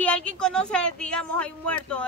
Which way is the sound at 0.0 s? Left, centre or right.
Centre.